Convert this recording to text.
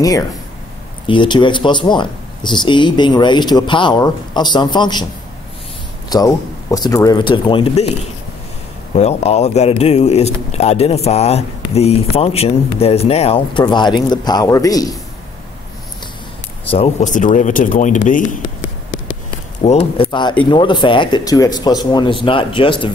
Here, e to the 2x plus 1. This is e being raised to a power of some function. So, what's the derivative going to be? Well, all I've got to do is identify the function that is now providing the power of e. So, what's the derivative going to be? Well, if I ignore the fact that 2x plus 1 is not just a